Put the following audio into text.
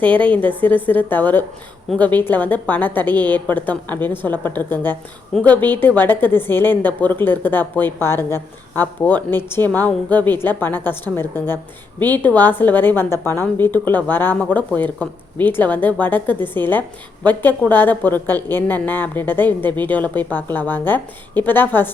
செய்கிற இந்த சிறு சிறு தவறு உங்கள் வீட்டில் வந்து பணத்தடையை ஏற்படுத்தும் அப்படின்னு சொல்லப்பட்டிருக்குங்க. உங்கள் வீட்டு வடக்கு திசையில் இந்த பொருட்கள் இருக்குதா போய் பாருங்கள். அப்போது நிச்சயமாக உங்கள் வீட்டில் பண கஷ்டம் இருக்குங்க. வீட்டு வாசல் வரை வந்த பணம் வீட்டுக்குள்ளே வராமல் கூட போயிருக்கும். வீட்டில் வந்து வடக்கு திசையில் வைக்கக்கூடாத பொருட்கள் என்னென்ன அப்படின்றத இந்த வீடியோவில் போய் பார்க்கலாம் வாங்க. இப்போ தான் ஃபஸ்ட்.